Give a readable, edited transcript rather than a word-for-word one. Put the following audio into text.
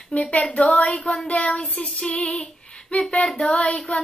Me perdoe quando eu insisti, me perdoe quando.